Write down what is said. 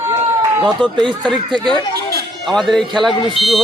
গত 23 তারিখ থেকে আমাদের এই খেলাগুলি শুরু।